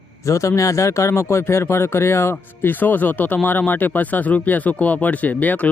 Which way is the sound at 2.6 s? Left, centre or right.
Left.